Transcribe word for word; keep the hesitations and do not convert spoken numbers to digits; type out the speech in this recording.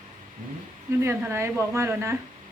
หืม เงินเดือนเท่าไหรบอกมาแล้วนะ